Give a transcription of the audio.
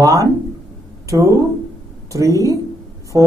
1 2 3 4.